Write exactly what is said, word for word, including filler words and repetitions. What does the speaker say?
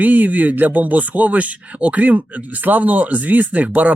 Києві для бомбосховищ, окрім славнозвісних барабанів.